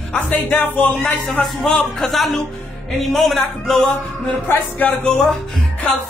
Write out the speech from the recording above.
I stayed down for all the nights and hustle hard because I knew any moment I could blow up. And then the prices gotta go up.